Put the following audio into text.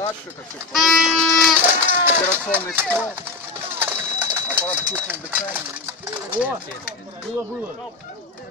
Операционный стол, аппарат искусственного дыхания. О, было.